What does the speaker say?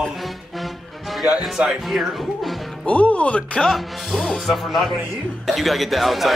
We got inside here. Ooh. Ooh, the cups. Ooh, stuff we're not going to use. You got to get that outside.